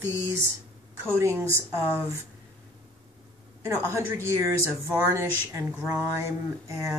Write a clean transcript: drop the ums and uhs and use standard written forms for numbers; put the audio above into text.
These coatings of, 100 years of varnish and grime.